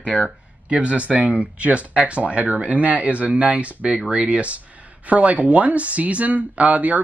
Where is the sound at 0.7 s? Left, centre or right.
Right.